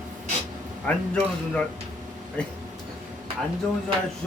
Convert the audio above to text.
안전운전 아니, 안전운전.